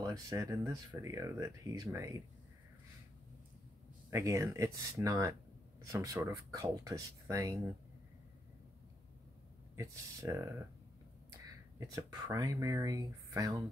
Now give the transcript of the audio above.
Said in this video that he's made. Again, it's not some sort of cultist thing. It's a primary found.